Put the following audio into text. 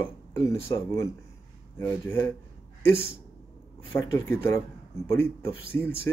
अल-निसा women जो है इस फैक्टर की तरफ बड़ी तफसील से।